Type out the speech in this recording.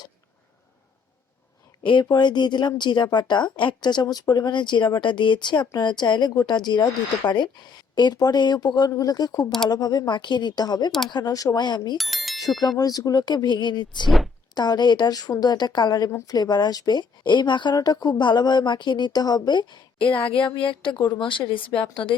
এরপরে দিয়ে দিলাম জিরা বাটা, 1 চা চামচ পরিমাণে জিরা বাটা দিয়েছি, আপনারা চাইলে গোটা জিরাও দিতে পারেন। এরপরে এই উপকরণগুলোকে খুব ভালোভাবে মাখিয়ে নিতে হবে। মাখানোর সময় আমি শুকনো মরিচগুলোকে ভেঙে নিচ্ছি, তাহলে এটার সুন্দর একটা কালার এবং ফ্লেভার আসবে। এই মাখানোটা খুব ভালোভাবে মাখিয়ে নিতে হবে। এর আগে আমি একটা গরু মাংসের রেসিপি আপনাদের